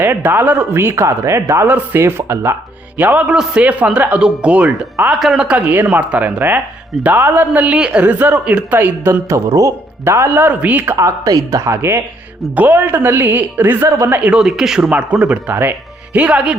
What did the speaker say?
Dollar weak ಆದರೆ dollar safe ಅಲ್ಲ. ಯಾವಾಗಲೂ ಸೇಫ್ ಅಂದರೆ ಅದು ಗೋಲ್ಡ್. ಆ ಕಾರಣಕ್ಕಾಗಿ ಏನು ಮಾಡ್ತಾರೆ ಅಂದರೆ, ಡಾಲರ್ನಲ್ಲಿ ರಿಸರ್ವ್ ಇಡ್ತಾ ಇದ್ದಂಥವರು ಡಾಲರ್ ವೀಕ್ ಆಗ್ತಾ ಇದ್ದ ಹಾಗೆ ಗೋಲ್ಡ್ನಲ್ಲಿ ರಿಸರ್ವ್ ಅನ್ನ ಇಡೋದಿಕ್ಕೆ ಶುರು ಮಾಡ್ಕೊಂಡು ಬಿಡ್ತಾರೆ. ಹೀಗಾಗಿ.